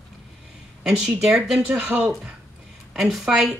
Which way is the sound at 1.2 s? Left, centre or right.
Centre.